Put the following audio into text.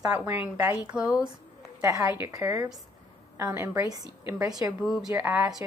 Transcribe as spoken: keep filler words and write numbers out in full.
Stop wearing baggy clothes that hide your curves. Um, embrace, embrace your boobs, your ass, your